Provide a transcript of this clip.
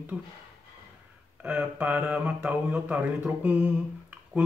para matar o Minotauro. Ele entrou com